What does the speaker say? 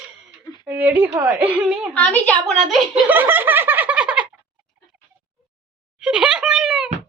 Ready হয়। আমি যাবো না, তুই।